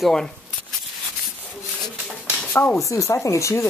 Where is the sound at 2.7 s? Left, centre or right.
Left.